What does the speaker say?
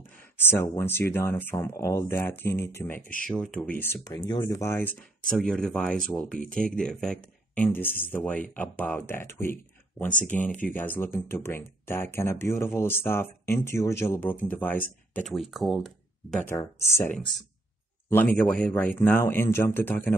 So once you're done from all that, you need to make sure to respring your device so your device will be take the effect. And this is the way about that tweak. Once again, if you guys looking to bring that kind of beautiful stuff into your jailbroken device that we called better settings. Let me go ahead right now and jump to talking